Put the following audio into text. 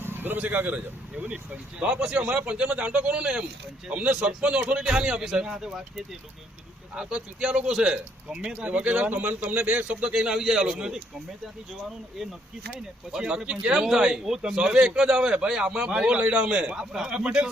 બરાબર છે, કાં કરે છે? એવું નહીં, પંચાયત તો પછી અમારા પંચાયતમાં જાણ તો કરો ને એમ. અમને સરપંચ ઓથોરિટી હાની આપી સાહેબ? એમના હાથે વાત થઈ હતી, એ લોકો એવું કીધું કે આ તો ચૂતિયા લોકો છે. એ ગમે ત્યાંથી વગેરે જવાનું તમને બે શબ્દ કહીને આવી જાય આ લોકો. એવું નથી, ગમે ત્યાંથી જવાનું ને એ નક્કી થાય ને પછી આપણે પણ નક્કી કેમ થાય? હું તમને સર્વે એક જ આવે ભાઈ. આમાં બહુ લડ્યા અમે. પટેલ.